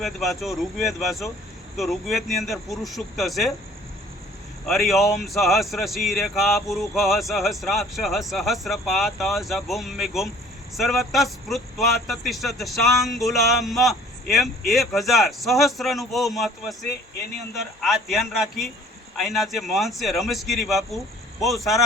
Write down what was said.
વાંચો, ઋગ્વેદ વાંચો, તો ઋગ્વેદની અંદર પુરુષ સૂક્ત છે. હરિ ઓમ સહસ્ર શીરેખા પુરુષ સહસ્રાક્ષ સહસ્રપાત સભૂમિગુમ સર્વતસ્પૃત્વા તતિષ્ઠ દશાંગુલમ. એમ 1000 સહસ્રનું બહુ મહત્વ છે. એની અંદર આ ધ્યાન રાખી અહીંના જે મહંત છે રમેશગીરી બાપુ, બહુ સારા.